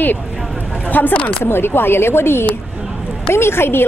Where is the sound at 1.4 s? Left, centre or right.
Left.